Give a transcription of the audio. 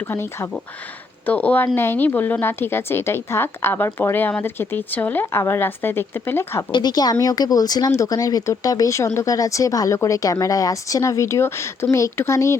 একটুখানি খাবো। তো ও আর নেয়নি, বললো না ঠিক আছে এটাই থাক, আবার পরে আমাদের খেতে ইচ্ছা হলে আবার রাস্তায় দেখতে পেলে খাবো। এদিকে আমি ওকে বলছিলাম দোকানের ভেতরটা বেশ অন্ধকার আছে, ভালো করে ক্যামেরায় আসছে না ভিডিও, তুমি একটুখানি।